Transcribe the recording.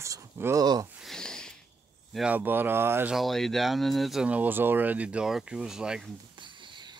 Oh. Yeah, but as I lay down in it and it was already dark, it was like.